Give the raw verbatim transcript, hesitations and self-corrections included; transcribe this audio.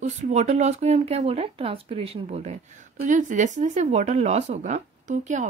उस water loss को हम क्या बोल रहे हैं, ट्रांसपीरेशन बोल रहे हैं। तो जो जैसे जैसे वाटर लॉस होगा तो क्या।